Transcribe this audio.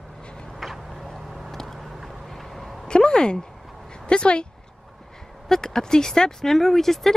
Come on. This way. Look, up these steps. Remember we just did